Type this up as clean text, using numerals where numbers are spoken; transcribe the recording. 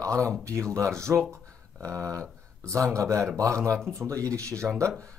Арам пиғылдары жоқ, заңға бәрі бағынатын сондай ерекше жандар.